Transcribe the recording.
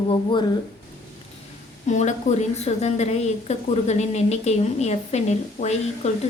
ஒவ்வொரு மூலக்கூறின் சுதந்திர இயக்கக் கூறுகளின் எண்ணிக்கையும் F எனில், y.